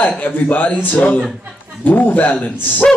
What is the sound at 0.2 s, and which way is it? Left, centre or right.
A man's voice, left.